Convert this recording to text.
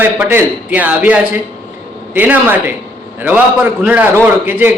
પટેલ ત્યાં આવ્યા છે. તેના માટે રવાપર ઘુનડા રોડ કે જે